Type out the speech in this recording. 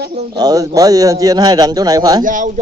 Bởi vì chi anh hai rành chỗ này phải.